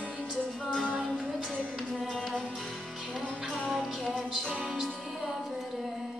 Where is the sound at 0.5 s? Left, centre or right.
Centre.